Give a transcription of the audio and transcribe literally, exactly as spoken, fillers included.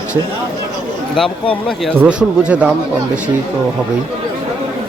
দাম কম নাকি? রসুন বুঝে দাম কম বেশি তো হবেই।